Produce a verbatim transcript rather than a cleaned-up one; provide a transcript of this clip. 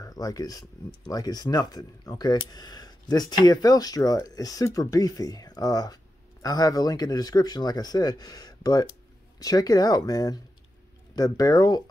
Like it's like it's nothing, okay? This T F L strut is super beefy. Uh, I'll have a link in the description, like I said, but check it out, man. The barrel